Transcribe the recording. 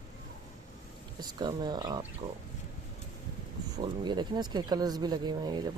इसका मैं आपको फुल ये देखें ना, इसके कलर्स भी लगे हुए हैं। ये।